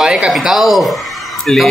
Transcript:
Ha decapitado.